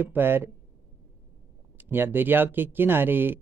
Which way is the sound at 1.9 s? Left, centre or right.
Right.